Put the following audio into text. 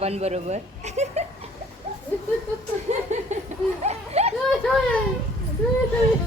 बरोबर.